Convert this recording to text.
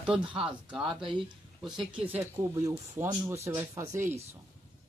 Todo rasgado aí. Você quiser cobrir o fone, você vai fazer isso, ó.